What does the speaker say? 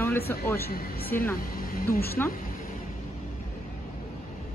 На улице очень сильно душно.